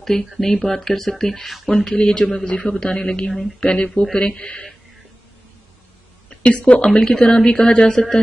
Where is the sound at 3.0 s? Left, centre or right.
Centre.